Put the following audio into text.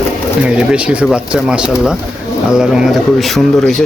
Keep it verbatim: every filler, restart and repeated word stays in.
এই যে বেশ কিছু বাচ্চা মাশাআল্লাহ, আল্লাহর রহমতে খুবই সুন্দর হয়েছে।